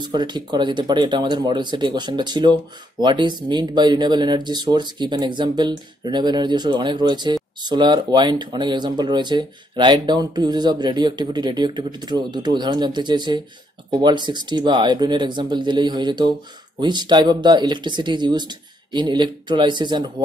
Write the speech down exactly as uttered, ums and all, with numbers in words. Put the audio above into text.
করে ঠিক করা যেতে পারে। এটা আমাদের মডেল সেটে এই কোশ্চেনটা ছিল। What is meant by renewable energy source? Give an example. Renewable energy source অনেক রয়েছে, সোলার, ওয়াইন্ড অনেক এক্সাম্পল রয়েছে। Write down two uses of radioactivity. Radio activity দুটো দুটো উদাহরণ জানতে চেয়েছে। কোবাল্ট সিক্সটি বা আয়োডিনের এক্সাম্পল দিলেই হয়ে যেত। Which type of the electricity is used in electrolysis and?